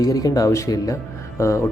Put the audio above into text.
സ്വീകരിക്കേണ്ട ആവശ്യമില്ല.